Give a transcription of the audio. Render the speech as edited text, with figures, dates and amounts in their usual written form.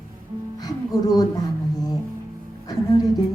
한 그루 나무에 그늘이 된.